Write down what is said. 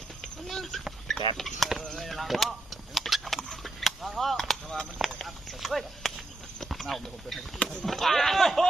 แปด หน้าผมเดี๋ยวผมเปิดให้